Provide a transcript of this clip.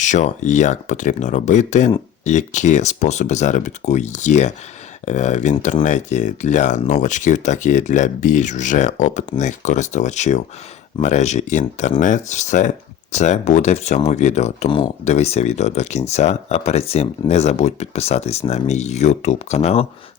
Що і як потрібно робити, які способи заробітку є в інтернеті для новачків, так і для більш вже опитних користувачів мережі інтернет. Все це буде в цьому відео, тому дивися відео до кінця, а перед цим не забудь підписатись на мій YouTube канал.